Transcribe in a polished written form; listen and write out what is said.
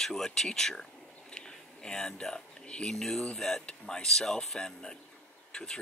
To a teacher. And he knew that myself and two or three